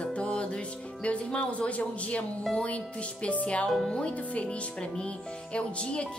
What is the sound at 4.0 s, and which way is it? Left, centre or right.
A woman's voice, left.